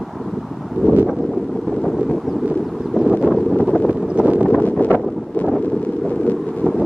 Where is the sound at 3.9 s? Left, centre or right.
Right.